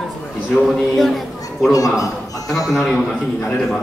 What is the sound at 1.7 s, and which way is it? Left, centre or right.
Speech, left.